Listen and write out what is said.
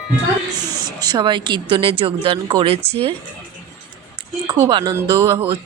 সবাই কীর্তনে যোগদান করেছে, খুব আনন্দ।